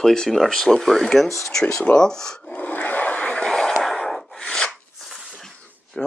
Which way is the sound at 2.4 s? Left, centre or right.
Left.